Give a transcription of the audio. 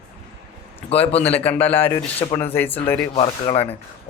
കുഴപ്പമൊന്നുമില്ല, കണ്ടാൽ ആരും ഒരു ഇഷ്ടപ്പെടുന്ന സൈസുള്ളൊരു വർക്കുകളാണ്.